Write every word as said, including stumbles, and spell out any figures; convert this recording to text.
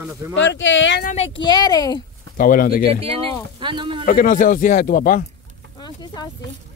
Porque ella no me quiere. Tu abuela no te quiere. Tiene? Ah, no, mejor. ¿Por qué no seas hija de tu papá? Ah, quizás sí.